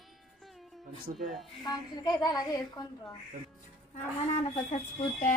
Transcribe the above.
ఫంక్షన్కి అయితే అలాగే వేసుకొని రా. అమ్మ నాన్న స్ఫూర్తి.